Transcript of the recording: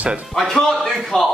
Said. I can't do.